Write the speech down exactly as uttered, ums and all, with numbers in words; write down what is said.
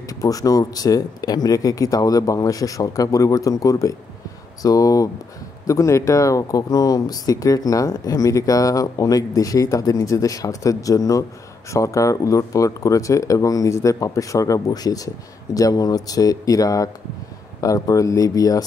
একটি প্রশ্ন উঠছে, আমেরিকা কি তাহলে বাংলাদেশের সরকার পরিবর্তন করবে? সো দেখুন, এটা কখনো সিক্রেট না, আমেরিকা অনেক দেশেই তাদের নিজেদের স্বার্থের জন্য সরকার উলট পালট করেছে এবং নিজেদের পাপের সরকার বসিয়েছে, যেমন হচ্ছে ইরাক, তারপরে লিবিয়া।